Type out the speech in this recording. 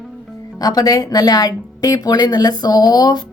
അപ്പോൾ ദേ നല്ല അടിപൊളി നല്ല സോഫ്റ്റ്.